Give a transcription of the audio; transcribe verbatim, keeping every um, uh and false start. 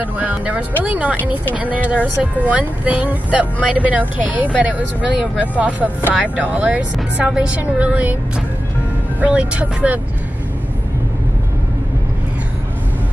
Goodwill. There was really not anything in there. There was like one thing that might have been okay, but it was really a ripoff of five dollars. Salvation really, really took the